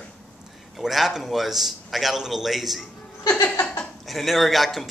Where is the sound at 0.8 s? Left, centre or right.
Centre.